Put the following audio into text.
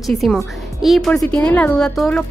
Muchísimo. Y por si tienen la duda, todo lo